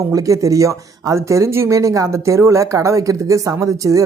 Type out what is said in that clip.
உங்களுக்கே தெரியும். அது தெரிஞ்சுமே நீங்கள் அந்த தெருவில் கடை வைக்கிறதுக்கு சம்மதிச்சது.